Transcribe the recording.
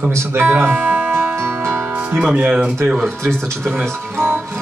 Mislim da igra. Imam ja jedan Taylor 314.